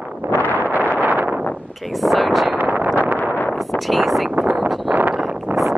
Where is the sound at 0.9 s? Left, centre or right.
Right.